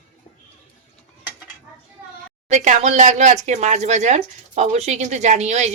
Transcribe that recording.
কেমন লাগলো আজকে মাছ বাজার অবশ্যই কিন্তু জানিও। এই।